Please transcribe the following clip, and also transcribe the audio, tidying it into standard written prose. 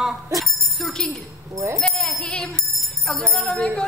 Soolking. Ouais. Quand tu m'as jamais.